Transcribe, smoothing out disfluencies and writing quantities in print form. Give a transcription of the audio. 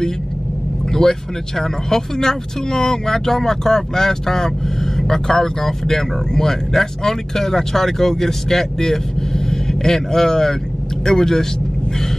Be away from the channel. Hopefully not for too long. When I dropped my car off last time, my car was gone for damn near a month. That's only because I tried to go get a scat diff, and it was just,